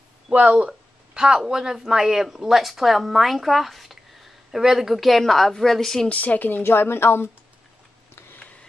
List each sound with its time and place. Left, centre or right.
0.3 s speech: right; by 6.0 s centre
6.0 s speech: left